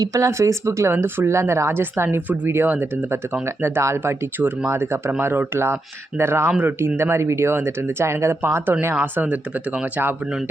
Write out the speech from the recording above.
இப்போல்லாம் ஃபேஸ்புக்கில் வந்து ஃபுல்லாக அந்த ராஜஸ்தானி ஃபுட் வீடியோ வந்துட்டு இருந்து பார்த்துக்கோங்க. இந்த தால் பாட்டி சூர்மா, அதுக்கப்புறமா ரோட்லா, இந்த ராம் ரொட்டி, இந்த மாதிரி வீடியோ வந்துட்டு இருந்துச்சு. எனக்கு அதை பார்த்தோன்னே ஆசை வந்துட்டு பார்த்துக்கோங்க சாப்பிடணுன்ட்டு.